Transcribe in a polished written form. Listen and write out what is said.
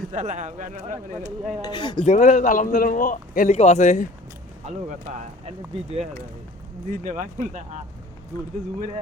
যেমন সালাম দিলাম এদিকে আছে। ভালো কথা, এনে ভিডিও দিনে বাকি না দূর তো জুমে।